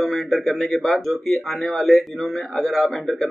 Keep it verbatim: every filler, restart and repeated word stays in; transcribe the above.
में एंटर करने के बाद, जो कि आने वाले दिनों में अगर आप एंटर करना।